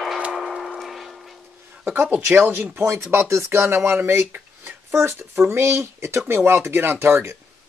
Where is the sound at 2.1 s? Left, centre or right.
Right.